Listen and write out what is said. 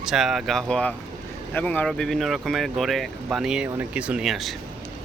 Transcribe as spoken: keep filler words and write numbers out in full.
চা, গাহোয়া এবং আরও বিভিন্ন রকমের ঘরে বানিয়ে অনেক কিছু নিয়ে আসে।